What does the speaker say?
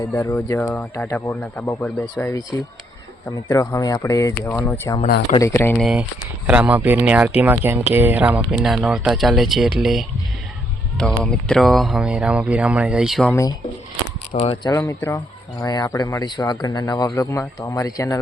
દરરોજ ટાટાપુરના ધાબા પર બેસવા આવી છીએ. તો મિત્રો, હવે આપણે જવાનું છે હમણાં ઘડીક રહીને રામાપીરની આરતીમાં, કેમ કે રામાપીરના નોરતા ચાલે છે એટલે. તો મિત્રો, હવે રામાપીર હમણાં જઈશું અમે. તો ચલો મિત્રો, હવે આપણે મળીશું આગળના નવા વ્લોગમાં. તો અમારી ચેનલ.